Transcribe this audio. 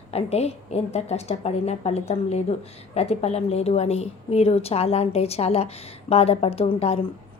అంటే ఎంత కష్టపడినా ఫలితం లేదు, ప్రతిఫలం లేదు అని వీరు చాలా అంటే చాలా బాధపడుతూ ఉంటారు.